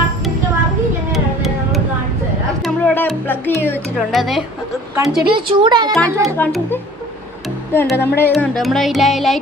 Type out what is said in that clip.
ഇതിന്റെ വർക്കിംഗ് എങ്ങനെയാണെന്ന് നമ്മൾ കാണിച്ചു തരാം. നമ്മളിവിടെ പ്ലഗ് ചെയ്ത് വെച്ചിട്ടുണ്ട്. അതെ, കാണിച്ചടി. ചൂടാണ്. കാണിച്ചു കൊടുത്ത്, കാണിച്ചു കൊടുത്ത്. ഇതുണ്ട് നമ്മുടെ, ഇതുണ്ട് നമ്മുടെ ഈ ലൈറ്റ്.